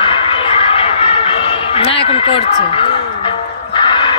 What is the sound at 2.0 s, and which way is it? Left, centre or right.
Speech, centre.